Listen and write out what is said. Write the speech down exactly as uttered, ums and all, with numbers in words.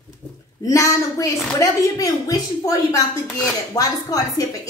Nine of Wish. Whatever you've been wishing for, you're about to get it. Why this card is here for